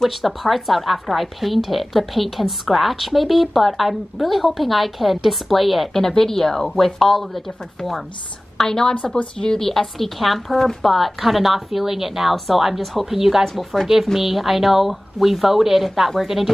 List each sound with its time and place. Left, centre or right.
0.0 s a woman's voice: centre
5.9 s a woman's voice: centre
8.5 s a woman's voice: centre